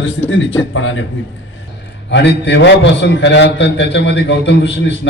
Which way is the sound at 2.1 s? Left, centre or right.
Left.